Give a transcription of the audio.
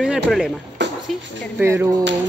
El problema. Sí, pero.